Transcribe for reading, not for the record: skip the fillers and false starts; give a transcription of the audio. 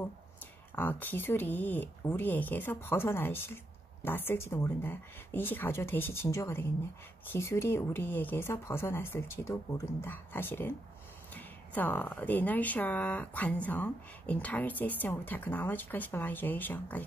기술이 우리에게서 벗어났을지도 모른다. it이 가주어, that이 진주어가 되겠네. 기술이 우리에게서 벗어났을지도 모른다. 사실은. 그래서 the inertia 관성, entire system of technological civilization까지.